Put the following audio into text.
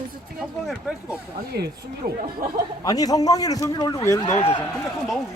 성광이를 뺄 수가 없어. 아니 수미로. 아니 성광이를 수미로 올리고 얘를 넣어도 되잖아. 근데 그건 너무.